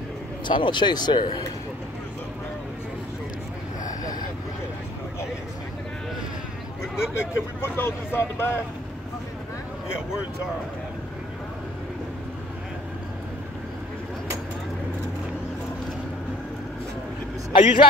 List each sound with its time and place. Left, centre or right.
0.5 s speech: left
7.2 s speech: left
17.5 s a man's voice: left